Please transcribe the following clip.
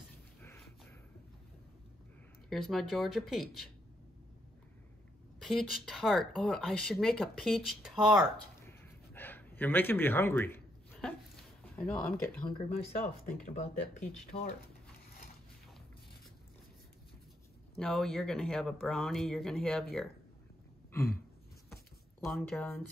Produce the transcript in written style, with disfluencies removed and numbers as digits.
Here's my Georgia peach. Peach tart. Oh, I should make a peach tart. You're making me hungry. I know, I'm getting hungry myself thinking about that peach tart. No, you're going to have a brownie. You're going to have your Long John.